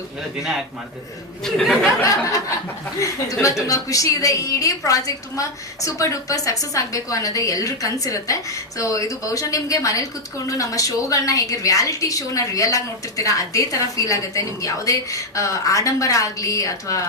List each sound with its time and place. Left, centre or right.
1.5 s speech: centre
2.0 s a woman's voice: left
3.7 s a woman's voice: left